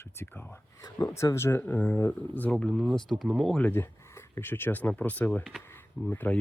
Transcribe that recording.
Що цікаво. Ну, це вже зроблено на наступному огляді. Якщо чесно, просили Дмитра.